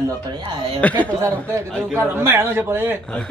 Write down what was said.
No, pero ya, ¿Qué pensaron ustedes que tuvo un carro a medianoche por ahí?